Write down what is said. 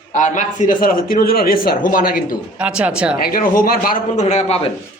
আর Maksi racer আছে, তিন জোড়া রেসার হোমানা কিন্তু। আচ্ছা আচ্ছা। একজন হোমার 1200-1500 টাকা পাবেন।